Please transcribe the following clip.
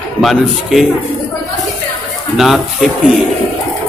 মানুষকে না খেপিয়ে।